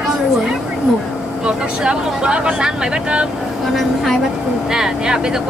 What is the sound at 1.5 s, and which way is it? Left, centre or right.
Speech, centre.